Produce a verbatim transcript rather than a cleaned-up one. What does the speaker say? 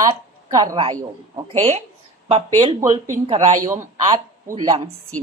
At karayom. Okay? Papel, ballpen, karayom at pulang